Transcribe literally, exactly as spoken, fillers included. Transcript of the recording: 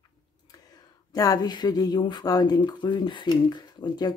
Da habe ich für die Jungfrauen den Grünfink und der